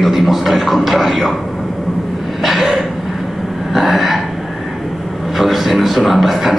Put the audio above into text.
Dimostra il contrario. Forse non sono abbastanza.